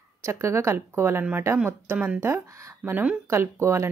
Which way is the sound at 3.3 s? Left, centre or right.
Right.